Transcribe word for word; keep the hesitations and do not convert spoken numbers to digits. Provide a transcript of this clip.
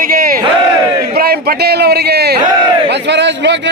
ಇಬ್ರಾಹಿಂ ಪಟೇಲ್ ಅವರಿಗೆ, ಬಸವರಾಜ್ ಲೋಕ.